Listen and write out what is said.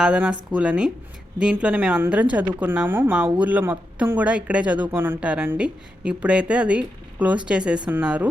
సాధన school అని. దీంట్లోనే మేము అందరం చదువుకున్నాము. మా ఊర్లో మొత్తం కూడా ఇక్కడే చదువుకొని ఉంటారండి. ఇప్పుడైతే అది క్లోజ్ చేసేస్తున్నారు.